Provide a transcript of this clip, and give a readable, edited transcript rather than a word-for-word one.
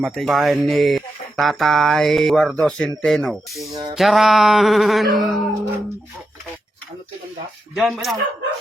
Bahay ni Tatay Eduardo Centeno. Charan! Diyan mo lang.